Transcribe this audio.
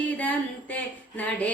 ದಂತೆ ನಡೆ.